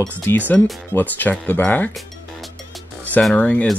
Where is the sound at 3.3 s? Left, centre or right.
Left.